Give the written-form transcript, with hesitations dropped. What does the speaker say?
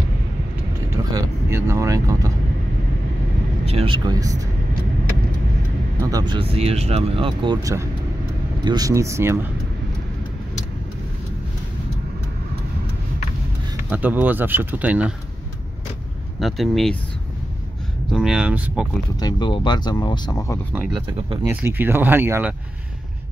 Tutaj trochę jedną ręką to ciężko jest. No dobrze, zjeżdżamy. O kurczę, już nic nie ma. A to było zawsze tutaj na tym miejscu. Tu miałem spokój, tutaj było bardzo mało samochodów, no i dlatego pewnie zlikwidowali, ale